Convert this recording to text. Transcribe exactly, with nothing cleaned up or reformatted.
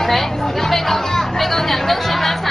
来，跟伯公，伯公讲恭喜发财。